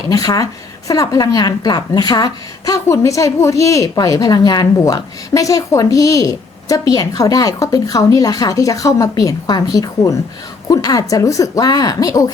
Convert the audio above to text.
นะคะสลับพลังงานกลับนะคะ ถ้าคุณไม่ใช่ผู้ที่ปล่อยพลังงานบวก ไม่ใช่คนที่จะเปลี่ยนเขาได้ก็เป็นเขานี่แหละค่ะที่จะเข้ามาเปลี่ยนความคิดคุณ คุณอาจจะรู้สึกว่าไม่โอ